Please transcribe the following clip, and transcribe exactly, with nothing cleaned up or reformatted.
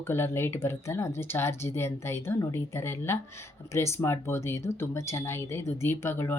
Colour light ಬರುತ್ತಲ್ಲ, ಅಂದರೆ charge ಇದೆ ಅಂತ ಇದು. ನೋಡಿ, ಈ ಥರ ಎಲ್ಲ ಪ್ರೆಸ್ ಮಾಡ್ಬೋದು. ಇದು ತುಂಬ ಚೆನ್ನಾಗಿದೆ. ಇದು ದೀಪಗಳು.